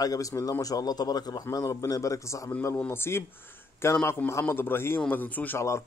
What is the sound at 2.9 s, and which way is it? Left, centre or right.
A man's voice, left.